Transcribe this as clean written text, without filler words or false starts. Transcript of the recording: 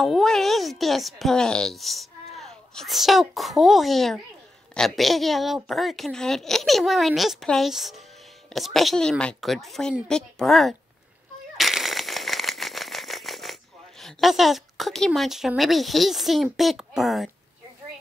What is this place? It's so cool here. A big yellow bird can hide anywhere in this place, especially my good friend Big Bird. Let's ask Cookie Monster, maybe he's seen Big Bird.